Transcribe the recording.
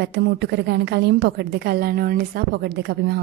පැත්ත මුට්ටු කරගන්න කලින් පොකට් දෙක අල්ලන්න ඕන නිසා පොකට් දෙක අපි.